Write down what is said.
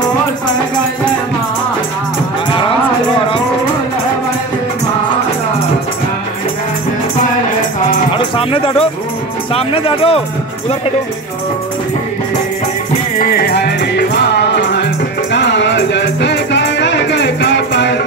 आराम से चलो, आराम से। हटो, सामने से हटो, सामने से हटो, उधर बैठो।